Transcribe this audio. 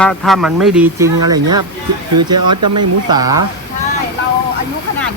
ถ้ามันไม่ดีจริงอะไรเงี้ยคือเจ๊ออสก็ไม่มุสา ใช่ เราอายุขนาด